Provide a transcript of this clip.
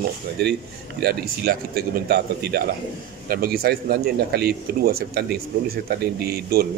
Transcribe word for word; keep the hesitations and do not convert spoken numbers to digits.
Jadi tidak ada istilah kita gementar atau tidak lah. Dan bagi saya sebenarnya ini kali kedua saya bertanding. Sebelum ni saya bertanding di D U N.